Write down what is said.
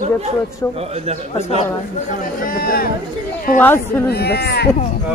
جاب شوية شغل. هو عاوز فلوس بس.